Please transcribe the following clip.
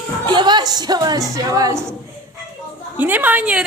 Yavaş yavaş yavaş. Yine mi aynı yere?